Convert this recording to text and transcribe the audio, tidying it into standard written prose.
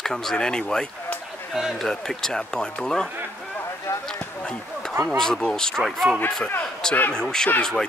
Comes in anyway and picked out by Buller. He pummels the ball straight forward for Turton, who will shove his way